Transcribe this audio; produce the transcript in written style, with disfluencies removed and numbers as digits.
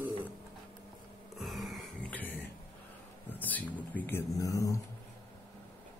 Okay, let's see what we get now.